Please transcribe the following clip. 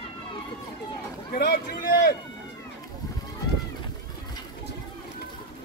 Get out, Julian!